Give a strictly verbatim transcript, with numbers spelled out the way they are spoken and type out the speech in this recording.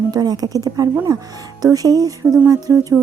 আমি তো আর একা খেতে পারবো না। তো সেই শুধুমাত্র।